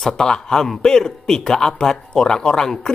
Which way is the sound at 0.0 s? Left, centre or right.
Centre.